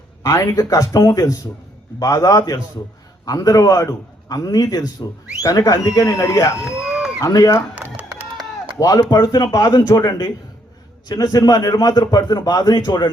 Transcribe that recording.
ఆయనకి కష్టము తెలుసు, బాధ తెలుసు, అందరి వాడు అన్నీ తెలుసు. కనుక అందుకే నేను అడిగా, అన్నయ్య వాళ్ళు పడుతున్న బాధను చూడండి, చిన్న సినిమా నిర్మాతలు పడుతున్న బాధని చూడండి.